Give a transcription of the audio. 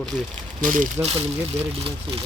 ಕೊಡ್ತೀವಿ. ನೋಡಿ, ಎಕ್ಸಾಂಪಲ್ ನಿಮಗೆ ಬೇರೆ ಡಿಸೈನ್ಸ್ ಇದೆ.